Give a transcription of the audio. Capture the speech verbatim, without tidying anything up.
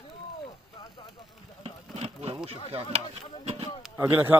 مو شكاك. أقول لك.